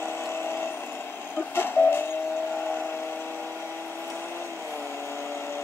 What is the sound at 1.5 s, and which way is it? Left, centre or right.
Train, left.